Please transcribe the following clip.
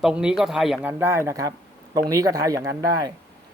ตรงนี้ก็ทาอย่างนั้นได้นะครับ ตรงนี้ก็ทาอย่างนั้นได้